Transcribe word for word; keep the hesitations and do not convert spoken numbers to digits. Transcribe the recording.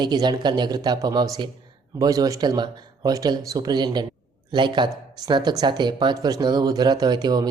જાણકારને અગ્રતા આપવામાં આવશે. બોયઝ હોસ્ટેલમાં હોસ્ટેલ સુપરિન્ટેન્ડન્ટ. લાયકાત: સ્નાતક સાથે પાંચ વર્ષનો અનુભવ ધરાવતા હોય તેવા.